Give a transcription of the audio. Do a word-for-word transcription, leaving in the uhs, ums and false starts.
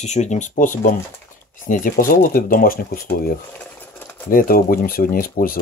Еще одним способом снятия позолоты в домашних условиях. Для этого будем сегодня использовать.